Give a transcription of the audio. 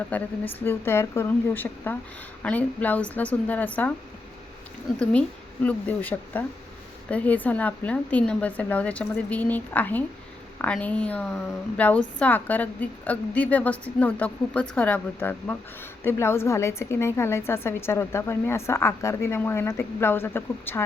प्रकारे तुम्ही स्लीव तयार करून घेऊ शकता आणि ब्लाऊजला सुंदर असा तुम्ही लुक देऊ शकता. तर हे झालं आपलं 3 नंबरचं ब्लाऊज. याच्यामध्ये वी नेक आहे आणि ब्लाऊजचा आकार अगदी अगदी व्यवस्थित नव्हता, खूपच खराब होता. मग ते ब्लाऊज घालायचं की नाही घालायचं असा विचार होता, पण मी असा आकार दिल्यामुळे ना ते ब्लाऊज आता खूप छान.